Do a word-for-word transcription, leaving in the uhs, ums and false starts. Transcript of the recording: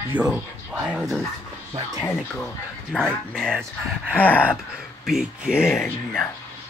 Your wildest mechanical nightmares have begun.